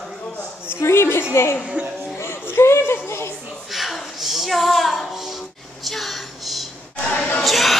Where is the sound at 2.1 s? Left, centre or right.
Left.